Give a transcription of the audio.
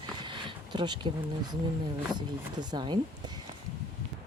Трошки вони змінили свій дизайн.